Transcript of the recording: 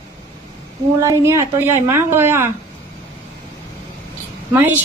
งูอะไรเนี่ย ตัวใหญ่มากเลยอ่ะ มาให้